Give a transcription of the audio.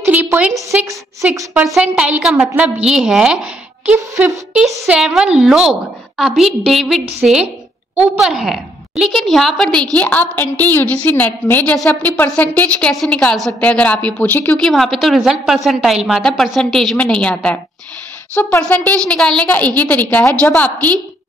3.66 percentile का मतलब ये है कि 57 लोग अभी डेविड से ऊपर है। लेकिन यहाँ पर देखिए, आप NTA UGC net में जैसे अपनी परसेंटेज कैसे निकाल सकते हैं अगर आप ये पूछे, क्योंकि वहां पे तो रिजल्ट परसेंटाइल में आता है, परसेंटेज में नहीं आता है। सो परसेंटेज निकालने का एक ही तरीका है, जब आपकी